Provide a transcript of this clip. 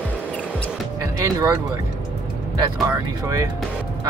And end roadwork. That's irony for you.